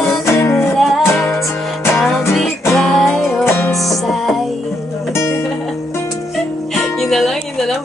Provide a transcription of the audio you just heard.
Last, I'll be by your side. Yun na lang, yun na lang.